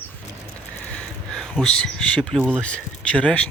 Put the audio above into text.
Ось щеплювалась черешня.